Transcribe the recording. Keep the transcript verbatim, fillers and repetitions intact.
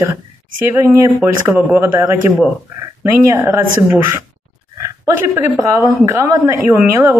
Севернее польского города Ратибор, ныне Рацибуж. После переправы грамотно и умело.